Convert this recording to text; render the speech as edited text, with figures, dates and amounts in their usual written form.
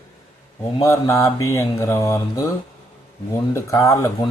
Umar நாபிங்கிறவர் வந்து காரில் குண்டு.